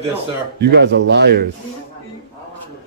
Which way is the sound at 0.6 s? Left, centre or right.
Right.